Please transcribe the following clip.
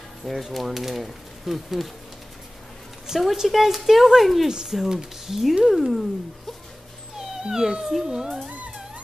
There's one there. So what you guys doing? You're so cute. Yes, you are.